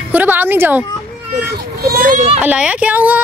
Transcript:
खुरब आप नहीं जाओ। अलाया क्या हुआ?